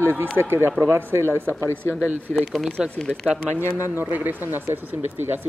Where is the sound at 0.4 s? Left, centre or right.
Right.